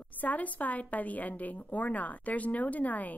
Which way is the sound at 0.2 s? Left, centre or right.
Left.